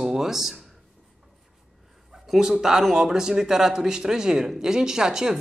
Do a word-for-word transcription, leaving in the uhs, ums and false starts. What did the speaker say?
Consultaram obras de literatura estrangeira. E a gente já tinha